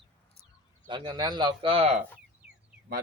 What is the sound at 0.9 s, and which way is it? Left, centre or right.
Speech, right.